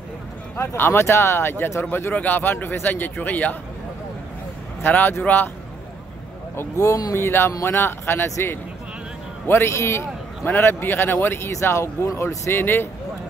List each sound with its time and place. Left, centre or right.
0.6 s speech: left
4.8 s speech: left
6.5 s speech: left
7.2 s speech: left
10.6 s speech: left
12.4 s speech: left